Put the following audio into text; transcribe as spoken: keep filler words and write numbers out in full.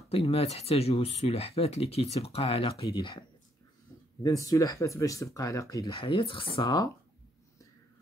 ما تحتاجه السلحفاة لكي تبقى على قيد الحياة. إذا السلحفاة باش تبقى على قيد الحياة خصها.